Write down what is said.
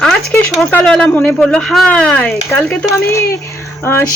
আজকে সকালবেলা মনে পড়লো, হায় কালকে তো আমি।